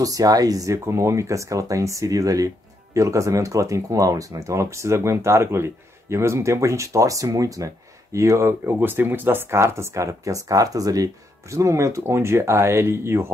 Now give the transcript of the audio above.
Sociais e econômicas que ela está inserida ali pelo casamento que ela tem com o Lawrence, né? Então ela precisa aguentar aquilo ali. E ao mesmo tempo a gente torce muito, né? E eu gostei muito das cartas, cara, porque as cartas ali, a partir do momento onde a Ellie e o